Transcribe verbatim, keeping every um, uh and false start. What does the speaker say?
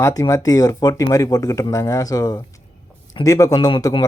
மாற்றி மாற்றி ஒரு போட்டி மாதிரி போட்டுக்கிட்டு இருந்தாங்க. ஸோ தீபக் வந்து முத்துக்குமரன்.